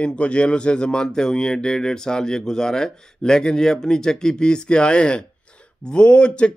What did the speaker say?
इनको जेलों से ज़मानतें हुई हैं, 1.5-1.5 साल ये गुजारा है, लेकिन ये अपनी चक्की पीस के आए हैं। वो चक्की।